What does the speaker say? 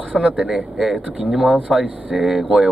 重なってね、月2万再生超え。